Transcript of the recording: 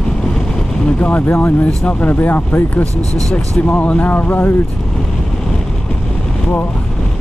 And the guy behind me is not going to be happy because it's a 60 mile an hour road. But